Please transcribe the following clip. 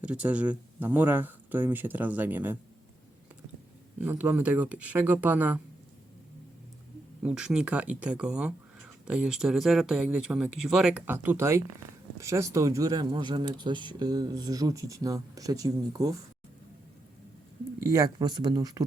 Rycerzy na murach, którymi się teraz zajmiemy. No to mamy tego pierwszego pana, łucznika i tego. Tutaj jeszcze rycerza, to jak widać mamy jakiś worek, a tutaj przez tą dziurę możemy coś zrzucić na przeciwników. I jak po prostu będą szturmować.